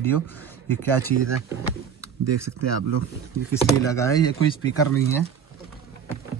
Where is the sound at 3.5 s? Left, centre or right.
Centre.